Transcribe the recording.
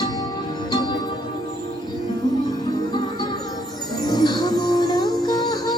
ভাবনা।